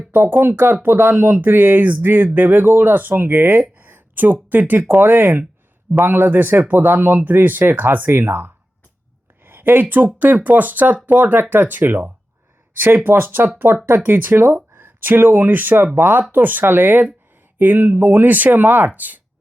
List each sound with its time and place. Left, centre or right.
0.1 s speech: right
9.4 s a sound: right
10.2 s speech: right